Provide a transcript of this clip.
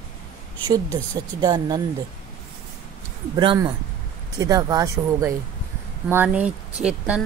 शुद्ध सच्चिदानंद ब्रह्म चिदाकाश हो गए, माने चेतन।